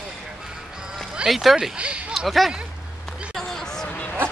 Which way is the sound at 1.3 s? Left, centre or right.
Centre.